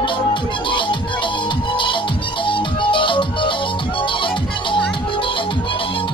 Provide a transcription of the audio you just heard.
(no speech)